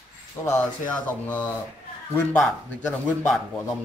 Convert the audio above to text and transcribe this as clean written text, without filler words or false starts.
Đó là xe dòng nguyên bản, dịch ra là nguyên bản của dòng.